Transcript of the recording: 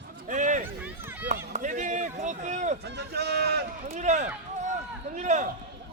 에이, 헤딩 크로스. 선유라, 선유라.